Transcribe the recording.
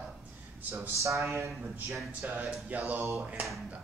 So cyan, magenta, yellow, and